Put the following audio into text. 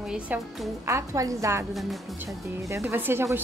Esse é o tour atualizado da minha penteadeira. Se você já gostou